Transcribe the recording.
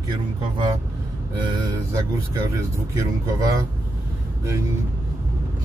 Kierunkowa, Zagórska już jest dwukierunkowa.